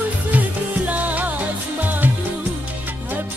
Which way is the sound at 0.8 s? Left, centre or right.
Right.